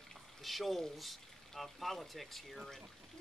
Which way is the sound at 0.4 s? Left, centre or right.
Centre.